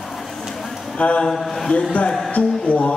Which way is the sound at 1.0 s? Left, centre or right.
Left.